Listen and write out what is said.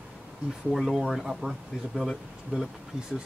E4 lower and upper. These are billet pieces.